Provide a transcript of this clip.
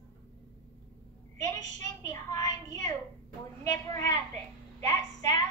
Finishing behind you will never happen. That sounds.